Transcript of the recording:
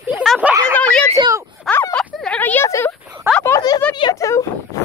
I'm posting this on YouTube. I'm posting this on YouTube. I'm posting this on YouTube.